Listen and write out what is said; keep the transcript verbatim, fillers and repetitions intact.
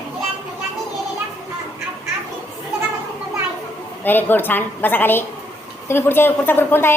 यांनी लिहिलेल्या अ, आज आज पुस्तकामध्ये उपलब्ध आहे. व्हेरी गुड, छान. बसा खाली. तुम्ही पुढचे पुढचा ग्रुप कोणता आहे?